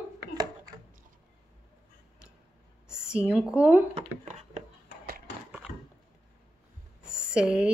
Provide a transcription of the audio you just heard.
5, 6.